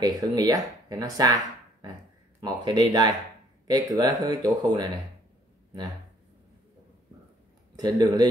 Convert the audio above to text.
Kỳ Khởi Nghĩa thì nó xa. Một thì đi đây, cái cửa cái chỗ khu này này nè, thì đường đi.